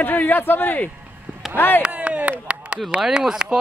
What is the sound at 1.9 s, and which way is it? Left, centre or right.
Speech, right.